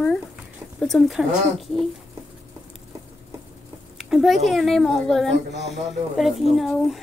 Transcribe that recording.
But some kind of tricky. I probably can't name all of them, but if you know.